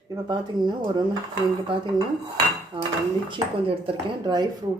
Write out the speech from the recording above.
இப்போ பார்த்தீங்கன்னா இங்கே பார்த்தீங்கன்னா லிச்சி கொஞ்சம் எடுத்திருக்கேன், ட்ரை ஃப்ரூட்.